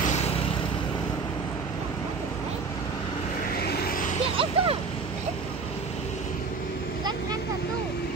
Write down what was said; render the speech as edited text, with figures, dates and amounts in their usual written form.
Bukan satu.